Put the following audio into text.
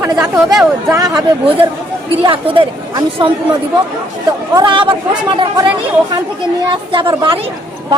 ওখানে যেতে হবে, যা হবে ভোজের ক্রিয়া তোদের আমি সম্পূর্ণ দিব। তো ওরা আবার পোস্টমর্টম করেনি, ওখান থেকে নিয়ে আসছে আবার বাড়ি।